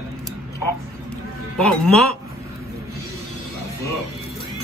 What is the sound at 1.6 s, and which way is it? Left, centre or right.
Speech, centre.